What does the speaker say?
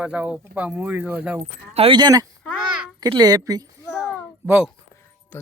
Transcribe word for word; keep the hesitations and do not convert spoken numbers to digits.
જાઓ પપ્પા, મૂવી જોવા જાવ. આવી જાય ને? કેટલી હેપી? બહુ. તો.